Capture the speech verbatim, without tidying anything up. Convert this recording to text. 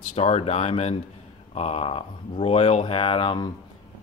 Star Diamond, uh, Royal had them.